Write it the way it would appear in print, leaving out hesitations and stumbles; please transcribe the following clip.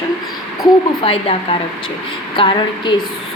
ખૂબ ફાયદાકારક છે, કારણ કે.